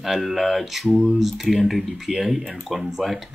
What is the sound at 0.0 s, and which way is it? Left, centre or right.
Speech, centre.